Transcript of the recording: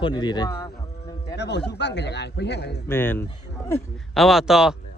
คนดีเลย แต่บอกสู้บ้างกันอย่างไรเพื่อนแห้งอะไร แมนเอาว่าต่อ